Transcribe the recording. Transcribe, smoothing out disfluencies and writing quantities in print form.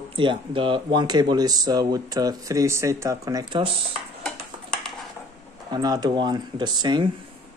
Yeah, the one cable is with three SATA connectors, another one the same.